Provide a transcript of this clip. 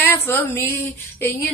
For me, and you.